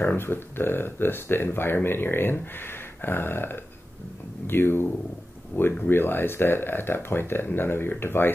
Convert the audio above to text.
Terms with the environment you're in, you would realize that at that point that none of your devices.